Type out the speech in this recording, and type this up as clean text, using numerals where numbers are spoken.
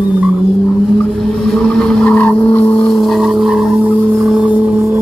(no speech)